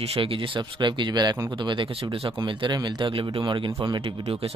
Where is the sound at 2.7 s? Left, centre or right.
Right.